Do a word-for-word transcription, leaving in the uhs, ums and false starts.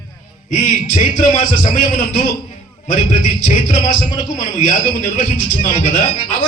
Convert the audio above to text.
ఈ చైత్రమాస సమయమునందు మరి ప్రతి చైత్రమాసమునకు మనము యాగము నిర్వహించుచున్నాము కదా.